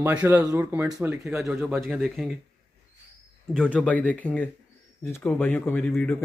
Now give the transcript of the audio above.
माशाल्लाह ज़रूर कमेंट्स में लिखेगा, जो जो बाजियाँ देखेंगे, जो जो भाई देखेंगे, जिसको भाइयों को मेरी वीडियो का।